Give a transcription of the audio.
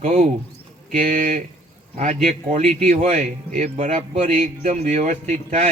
કહું કે આ જે ક્વોલિટી હોય એ બરાબર એકદમ વ્યવસ્થિત થાય.